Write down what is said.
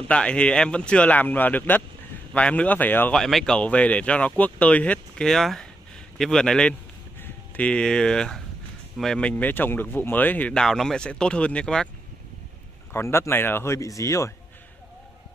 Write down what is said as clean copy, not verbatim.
Hiện tại thì em vẫn chưa làm được đất. Và em nữa phải gọi máy cẩu về để cho nó cuốc tơi hết cái vườn này lên. Thì mình mới trồng được vụ mới thì đào nó sẽ tốt hơn nha các bác. Còn đất này là hơi bị dí rồi.